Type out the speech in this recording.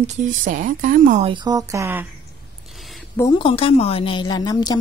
Chia sẻ cá mòi kho cà. 4 con cá mòi này là 500.